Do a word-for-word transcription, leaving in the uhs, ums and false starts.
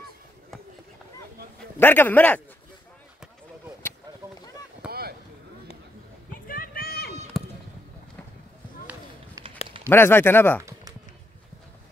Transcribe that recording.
Berkevin Miraz. Miraz vayte neba.